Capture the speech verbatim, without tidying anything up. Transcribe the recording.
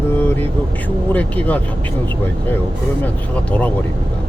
그 큐브레키가 잡히는 수가 있어요. 그러면 차가 돌아버립니다.